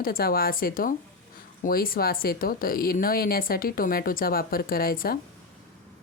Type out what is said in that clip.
त्याचा वास येतो, वैस वास येतो, तर न येण्यासाठी टोमॅटोचा वापर करायचा.